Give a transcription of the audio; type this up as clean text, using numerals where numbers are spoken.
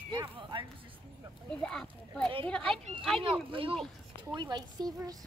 Yeah, well, I was just thinking about Is an apple, but we don't, I didn't bring toy lightsabers.